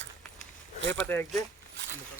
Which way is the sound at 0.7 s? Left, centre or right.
Right.